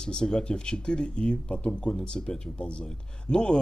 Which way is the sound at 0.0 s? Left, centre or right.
Centre.